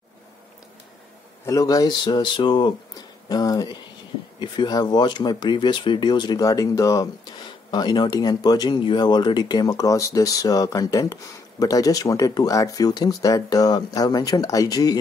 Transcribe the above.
Hello guys, if you have watched my previous videos regarding the inerting and purging, you have already came across this content, but I just wanted to add few things that I have mentioned IG